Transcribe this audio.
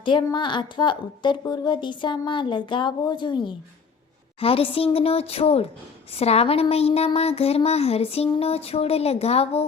મધ્યમાં અથવા ઉત્તર પૂર્વ દિશામાં લગાવવો જોઈએ. હરસિંગનો છોડ. શ્રાવણ મહિનામાં ઘરમાં હરસિંગનો છોડ લગાવવો.